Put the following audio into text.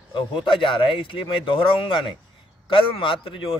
होता जा रहा है, इसलिए मैं दोहराऊंगा नहीं। कल मात्र जो